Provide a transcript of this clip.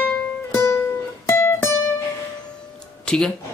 ठीक है।